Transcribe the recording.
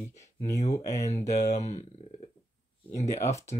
new, and in the afternoon.